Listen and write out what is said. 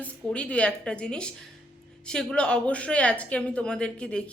করি দু একটা জিনিস, সেগুলো অবশ্যই আজকে আমি তোমাদেরকে দেখি।